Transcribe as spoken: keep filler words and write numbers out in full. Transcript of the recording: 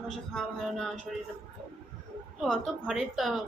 বসে খাওয়া ভালো না শরীরের পক্ষে। অত ঘরের তো।